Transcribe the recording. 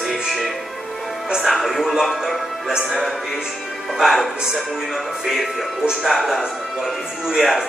Éhség. Aztán, ha jól laktak, lesz nevetés, a párok összebújnak, a férfiak ostábláznak, valaki furulyáz.